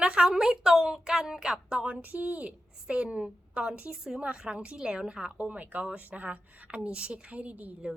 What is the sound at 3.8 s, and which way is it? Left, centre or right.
Speech, centre.